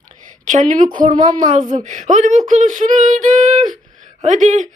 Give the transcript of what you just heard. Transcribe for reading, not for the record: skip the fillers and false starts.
Kendimi korumam lazım. Hadi bakalım, şunu öldür. Hadi.